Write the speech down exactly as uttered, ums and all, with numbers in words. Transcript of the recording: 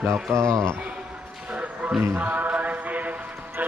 แล้วก็ นี่